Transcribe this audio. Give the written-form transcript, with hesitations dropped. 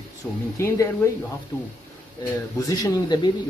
So maintain the airway, you have to positioning the baby.